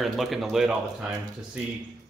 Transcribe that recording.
And look in the lid all the time to see.